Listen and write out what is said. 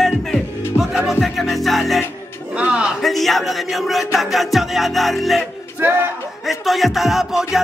Otra voz que me sale. El diablo de mi hombro está cansado de darle. Estoy hasta la polla.